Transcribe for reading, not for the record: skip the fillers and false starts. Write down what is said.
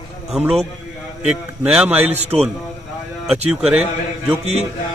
हम लोग एक नया माइलस्टोन अचीव करें जो कि।